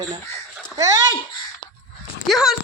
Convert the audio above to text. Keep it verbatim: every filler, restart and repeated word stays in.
না। এই, কি হচ্ছে?